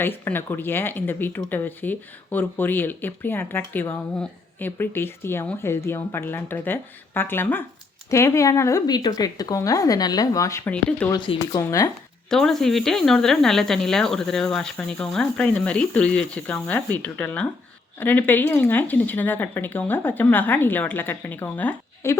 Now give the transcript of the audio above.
Rice பண்ணக்கூடிய இந்த பீட்ரூட்டை வச்சு ஒரு பொரியல் எப்படி அட்ராக்டிவாகவும் எப்படி டேஸ்டியாகவும் ஹெல்த்தியாகவும் பண்ணலான்றதை பார்க்கலாமா? தேவையான அளவு பீட்ரூட் எடுத்துக்கோங்க. அதை நல்லா வாஷ் பண்ணிவிட்டு தோல் சீவிக்கோங்க. தோலை சீவிட்டு இன்னொரு தடவை நல்ல தண்ணியில் ஒரு தடவை வாஷ் பண்ணிக்கோங்க. அப்புறம் இந்த மாதிரி துருவி வச்சுக்கோங்க பீட்ரூட்டெல்லாம். 2 பெரிய வெங்காயம் சின்ன சின்னதாக கட் பண்ணிக்கோங்க. பச்சை மிளகாய் நீல வாட்டில் கட் பண்ணிக்கோங்க. இப்போ